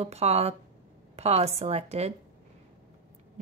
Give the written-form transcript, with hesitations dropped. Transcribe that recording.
Paw is selected.